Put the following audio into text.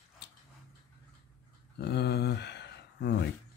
Right.